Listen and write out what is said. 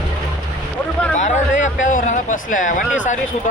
வர்றது எப்பயாவது ஒரு நாள் பஸ்ஸில் வண்டியை சர்வீஸ் விட்டு.